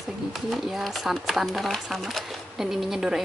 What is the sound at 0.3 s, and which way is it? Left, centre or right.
Speech, centre.